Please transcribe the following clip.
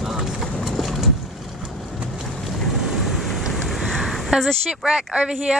There's a shipwreck over here.